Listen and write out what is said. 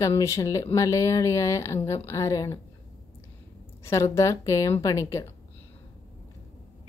കമ്മീഷനിലെ മലയാളിയായ അംഗം ആരാണ്? Sardar K M. Panikkar.